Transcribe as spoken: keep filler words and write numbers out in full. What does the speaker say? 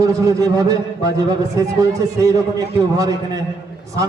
করেছিল যেভাবে বা যেভাবে শেষ করেছে, সেই রকমই একটি ওভার এখানে।